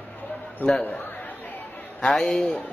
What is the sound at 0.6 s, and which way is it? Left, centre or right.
Speech, left.